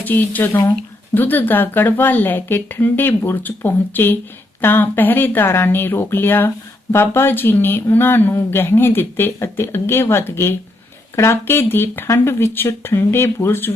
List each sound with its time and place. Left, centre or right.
0.0 s speech: left